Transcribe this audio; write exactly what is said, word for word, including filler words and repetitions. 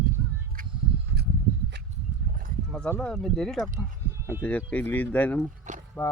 मग झालं, मी डेली टाकतो. आणि त्याच्यात काही लिहित जाय ना मग.